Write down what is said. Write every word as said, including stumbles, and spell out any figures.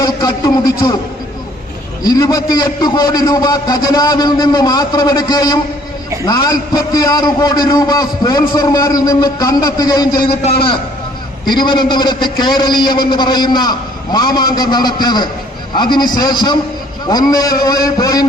കട്ടുമുടിച്ചു. ഇരുപത്തിയെട്ട് കോടി രൂപ ഖജനാവിൽ നിന്ന് മാത്രമെടുക്കുകയും നാൽപ്പത്തിയാറ് കോടി രൂപ സ്പോൺസർമാരിൽ നിന്ന് കണ്ടെത്തുകയും ചെയ്തിട്ടാണ് തിരുവനന്തപുരത്ത് കേരളീയം എന്ന് പറയുന്ന മാമാങ്കം നടത്തിയത്. അതിനുശേഷം ഒന്നേ പോയിന്റ്.